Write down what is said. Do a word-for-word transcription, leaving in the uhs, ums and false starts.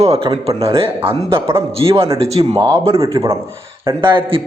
Commit பண்ணார். அந்த படம் ஜீவா நடித்து மாபெரும் வெற்றி படம். ரெண்டாயிரத்தி.